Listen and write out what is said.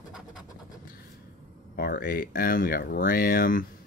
RAM, we got RAM.